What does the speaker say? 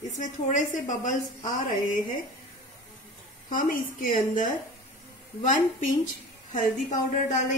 इसमें थोड़े से बबल्स आ रहे हैं। हम इसके अंदर 1 पिंच हल्दी पाउडर डालेंगे।